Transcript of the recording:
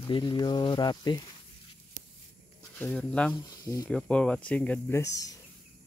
Bilyo Rapi. So yun lang. Thank you for watching. God bless.